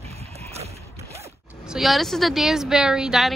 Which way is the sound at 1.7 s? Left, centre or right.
Centre.